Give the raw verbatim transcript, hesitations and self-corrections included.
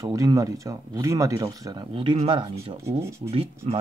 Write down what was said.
우릿말이죠. 우리말이라고 쓰잖아요. 우릿말 아니죠. 우릿말.